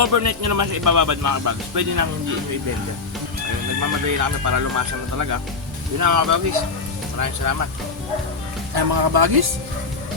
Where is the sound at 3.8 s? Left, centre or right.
Right.